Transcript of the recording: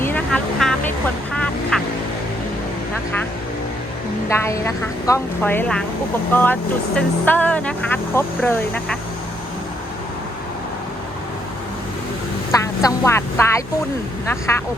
นี้นะคะ ลูกค้าไม่ควรพลาดค่ะ นะคะ ฮุนไดนะคะ กล้องถอยหลังอุปกรณ์จุดเซ็นเซอร์นะคะ ครบเลยนะคะ ต่างจังหวัดสายบุญนะคะ